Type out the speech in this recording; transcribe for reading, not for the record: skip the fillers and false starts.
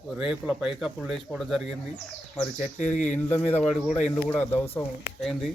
రేకుల పైకప్పులు లేచిపోవడం జరిగింది. మరి చెట్లు ఇరిగి ఇండ్ల మీద పడి కూడా ఇండ్లు కూడా ధ్వంసం అయింది.